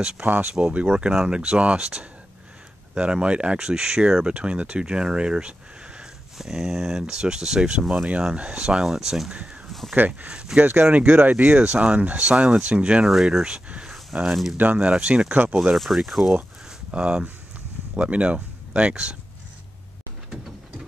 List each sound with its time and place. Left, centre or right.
0.2 s speech: right
1.2 s speech: centre
6.3 s speech: centre
9.7 s a sound: centre
9.9 s speech: right
10.3 s speech: centre
10.6 s speech: right
10.9 s speech: right
11.5 s speech: right
13.0 s speech: centre
13.7 s a sound: right
14.6 s speech: right
15.7 s speech: centre
16.9 s speech: right